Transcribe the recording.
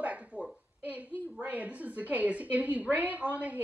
Back to 4. And he ran, this is Zacchaeus, and he ran on ahead.